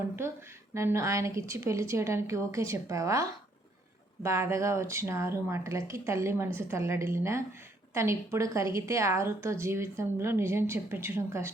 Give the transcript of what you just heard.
అంటూ నన్ను ఆయనకిచ్చి పెళ్లి చేయడానికి ఓకే చెప్పావా? బాధగా వచ్చిన ఆరు మాటలకి తల్లి మనసు తల్లడిల్లినా తను ఇప్పుడు కరిగితే ఆరుతో జీవితంలో నిజం చెప్పించడం కష్టం.